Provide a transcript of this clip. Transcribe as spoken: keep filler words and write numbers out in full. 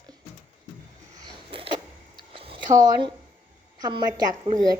ช้อนทำมาจากเรือ